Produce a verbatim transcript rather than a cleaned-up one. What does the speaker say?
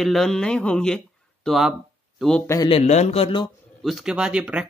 Learn नहीं होंगे, तो आप वो पहले लर्न कर लो, उसके बाद ये प्रैक्टिस।